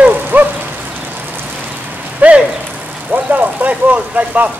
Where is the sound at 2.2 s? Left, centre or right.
Right.